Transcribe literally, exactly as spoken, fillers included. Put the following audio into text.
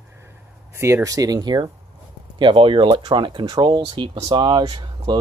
Theater seating here. You have all your electronic controls, heat, massage, close.